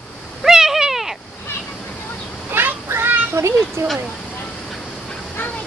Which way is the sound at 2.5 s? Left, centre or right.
Right.